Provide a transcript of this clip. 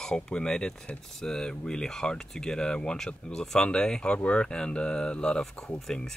Hope we made it. It's really hard to get a one shot. It was a fun day, hard work, and a lot of cool things.